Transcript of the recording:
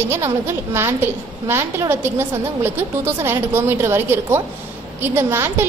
இங்கே நம்மளுக்கு மேண்டிலோட திக்னஸ் வந்து உங்களுக்கு 2900 கிலோமீட்டர் வரைக்கும் இருக்கும். இந்த மேண்டில்.